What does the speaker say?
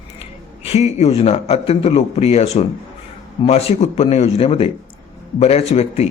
ही योजना अत्यंत लोकप्रिय असून मासिक उत्पन्न योजनेमध्ये बऱ्याच व्यक्ती.